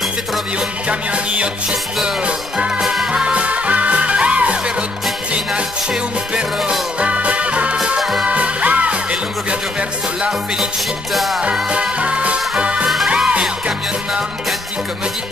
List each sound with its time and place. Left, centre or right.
0.8 s music: centre
2.8 s music: centre
3.1 s music: centre
6.3 s music: centre
8.0 s music: centre
8.3 s music: right
11.1 s music: centre
11.7 s music: centre